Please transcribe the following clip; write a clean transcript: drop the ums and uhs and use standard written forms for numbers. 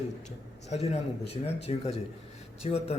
있죠. 사진을 한번 보시면 지금까지 찍었던.